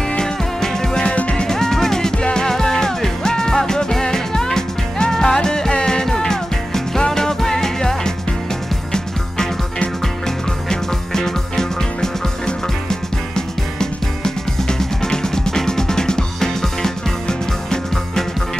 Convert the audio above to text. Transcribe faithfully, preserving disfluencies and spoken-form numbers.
Rwyt ti dal yn byw ar fy mhen, a dy enw llawn o fria.